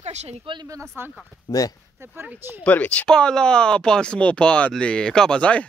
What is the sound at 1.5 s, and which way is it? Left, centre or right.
Speech, left.